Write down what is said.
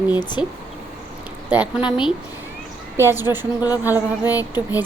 নিয়েছি। তো এখন আমি পেঁয়াজ রসুনগুলো ভালোভাবে একটু ভেজে।